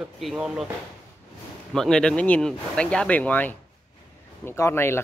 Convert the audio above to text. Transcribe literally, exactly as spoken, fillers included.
Cực kỳ ngon luôn. Mọi người đừng có nhìn đánh giá bề ngoài. Những con này là.